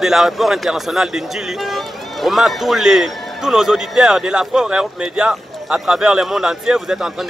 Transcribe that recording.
De l'aéroport international de Ndjili. Vraiment tous nos auditeurs de l'Afro Europe Média à travers le monde entier, vous êtes en train.